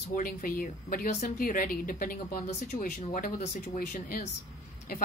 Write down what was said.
Holding for you, but you're simply ready depending upon the situation, whatever the situation is. If